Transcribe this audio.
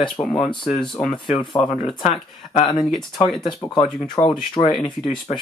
Despot monsters on the field 500 attack, and then you get to target a Despot card you control, destroy it, and if you do, special